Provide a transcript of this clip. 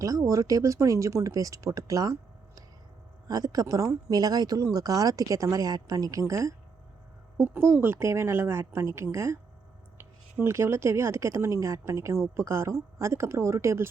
1 table spoon இஞ்சி பூண்டு paste போட்டுக்கலாம். அதுக்கப்புறம் மிளகாய் தூள் உங்கள் காரத்துக்கு ஏற்ற மாதிரி ஆட் பண்ணிக்கோங்க. உப்பும் உங்களுக்கு தேவையான அளவு ஆட் பண்ணிக்கோங்க. உங்களுக்கு எவ்வளோ தேவையோ அதுக்கேற்ற மாதிரி நீங்கள் ஆட் பண்ணிக்கோங்க உப்பு காரம். அதுக்கப்புறம் 1 டேபிள்.